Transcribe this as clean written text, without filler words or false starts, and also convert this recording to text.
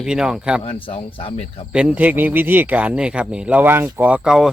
พี่น้องครับ ประมาณ2-3 เมตรครับ เป็นเทคนิควิธีการนี่ครับนี่ระหว่างกอเก่า